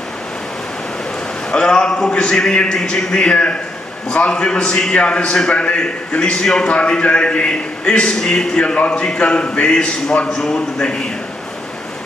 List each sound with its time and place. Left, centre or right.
1.5 s a man's voice: centre
3.2 s a man's voice: left